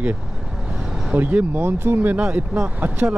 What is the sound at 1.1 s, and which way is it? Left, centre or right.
Speech, right.